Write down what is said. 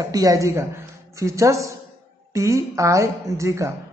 TIG का, features TIG का।